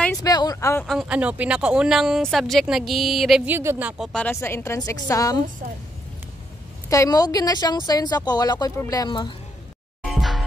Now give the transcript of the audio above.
Science ba ang ano, pinakaunang subject na gi-review gud nako para sa entrance exam. Kay mo gyud na siyang science ako, wala ko'y problema.